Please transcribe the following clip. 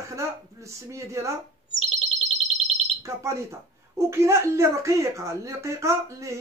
داخله بالسميه ديالها كابانيتا. وكاينه اللي رقيقه، اللي.